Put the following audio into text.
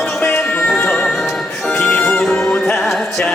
어둠에 묻어 비밀보다.